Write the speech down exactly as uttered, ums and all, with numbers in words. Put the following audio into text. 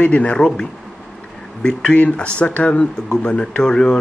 Made in Nairobi between a certain gubernatorial.